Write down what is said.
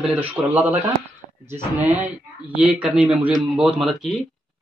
पहले तो शुक्र अल्लाह ताला का, जिसने ये करने में मुझे बहुत मदद की।